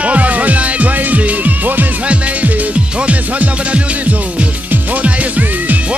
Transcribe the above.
Oh, rush her like crazy. Oh, Miss her lady. Oh, Miss her love the music too. Oh, now it's me.